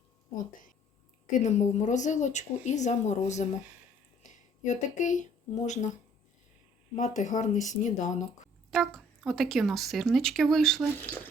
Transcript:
От. Кинемо в морозилочку і заморозимо. І отакий можна мати гарний сніданок. Так, отакі у нас сирнички вийшли.